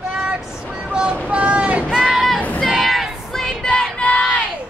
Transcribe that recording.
Max, we will fight! How does Sarah sleep at night?